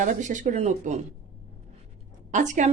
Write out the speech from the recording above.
বিশেষ করে নতুন। আজকে আমি